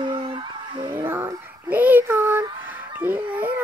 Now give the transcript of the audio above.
Lean on, lean on, lean.